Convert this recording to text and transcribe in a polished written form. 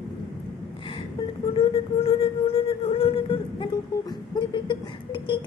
Aduh.